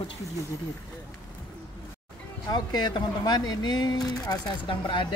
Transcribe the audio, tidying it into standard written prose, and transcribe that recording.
Video jadi. Oke teman-teman, ini saya sedang berada.